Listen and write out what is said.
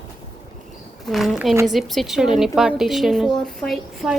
ఎన్ని జిప్స్ ఇచ్చాడు, ఎన్ని పార్టీషన్? 4, 5, 5.